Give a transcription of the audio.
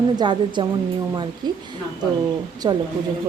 মানে যাদের যেমন নিয়ম আর কি। তো চলো পুজো।